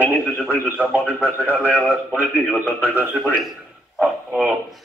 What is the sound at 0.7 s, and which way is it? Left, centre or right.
A man's voice, right.